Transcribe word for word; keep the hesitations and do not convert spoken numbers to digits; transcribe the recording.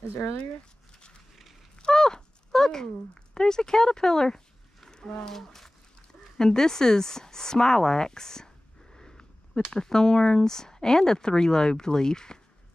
As earlier? Oh, look, oh. There's a caterpillar. Wow. And this is Smilax with the thorns and a three-lobed leaf.